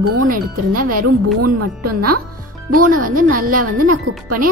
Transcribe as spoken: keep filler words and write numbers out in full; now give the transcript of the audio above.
Phone எடுத்திருந்தேன், வெறும் phone மட்டும்தான். போனை வந்து நல்லா வந்து நான் குக் பண்ணி.